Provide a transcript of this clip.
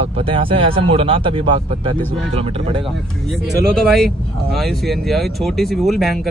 बागपत है, यहाँ से ऐसा मुड़ना तभी बागपत 35 किलोमीटर पड़ेगा। चलो तो भाई, हाँ ये CNG आ गई, छोटी सी भूल भयंकर।